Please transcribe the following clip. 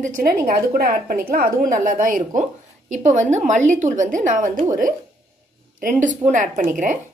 இருந்துச்சுன்னா நீங்கள் அது கூட ஆட் பண்ணிக்கலாம், அதுவும் நல்லா தான் இருக்கும். இப்போ வந்து மல்லித்தூள் வந்து நான் வந்து ஒரு 2 ஸ்பூன் ஆட் பண்ணிக்கிறேன்.